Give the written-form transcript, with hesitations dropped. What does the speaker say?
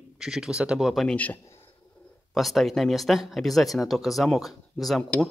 Чуть-чуть высота была поменьше. Поставить на место. Обязательно только замок к замку.